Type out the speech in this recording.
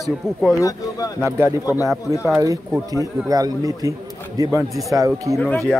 Yo pou kò yo, n ap gade kòman y ap prepare kote yo pral mete 2 bandi sa yo ki lonje.